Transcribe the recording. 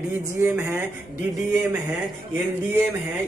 DGM है, DDM है, LDM है।